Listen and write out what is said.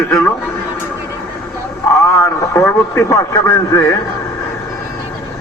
হলো। আর পরবর্তী 5টা বেঞ্চে।